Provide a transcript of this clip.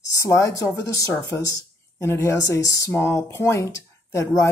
slides over the surface, and it has a small point that